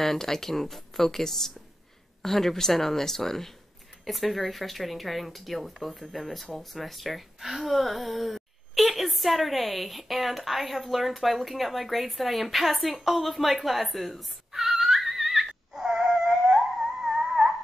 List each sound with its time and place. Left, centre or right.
0.0 s speech: centre
15.8 s dog: centre